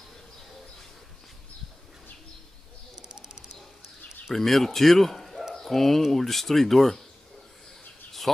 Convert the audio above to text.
Primeiro tiro com o destruidor. Só.